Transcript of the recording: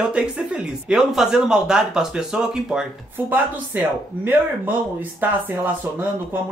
Eu tenho que ser feliz. Eu não fazendo maldade pras pessoas é o que importa. Fubá do céu, meu irmão está se relacionando com a